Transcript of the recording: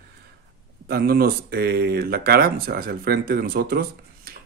Dándonos la cara, o sea, hacia el frente de nosotros.